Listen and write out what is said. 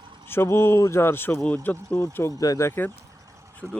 সবুজ আর সবুজ, যতদূর চোখ যায় দেখেন শুধু।